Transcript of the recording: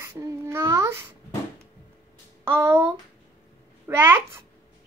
Nose all red.